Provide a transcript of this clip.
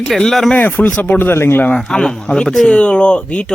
வீட்டில் எல்லாருமே full support தான் இல்லைங்களா? ஆமாம். அதை பற்றி. வீட்டு.